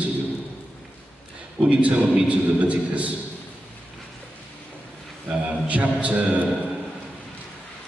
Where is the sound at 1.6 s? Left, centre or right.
Right.